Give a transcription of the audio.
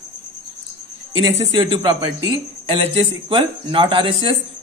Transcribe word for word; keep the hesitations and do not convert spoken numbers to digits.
In associative property, L H S equal not R H S.